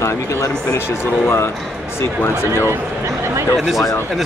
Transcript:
Time. You can let him finish his little sequence, and he'll fly off. And this